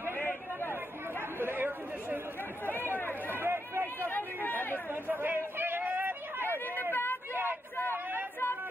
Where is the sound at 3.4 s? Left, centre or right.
Right.